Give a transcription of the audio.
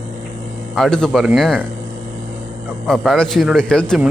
அடுத்து பாருங்கள், பாலஸ்தீனுடைய ஹெல்த்.